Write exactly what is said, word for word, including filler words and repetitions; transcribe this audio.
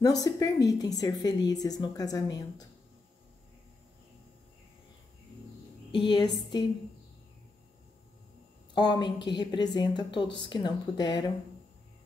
Não se permitem ser felizes no casamento. E este homem que representa todos que não puderam.